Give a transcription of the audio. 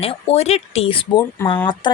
1 teaspoon മാത്രം.